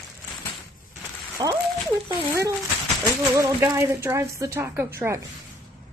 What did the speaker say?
Oh, with there's a little guy that drives the taco truck.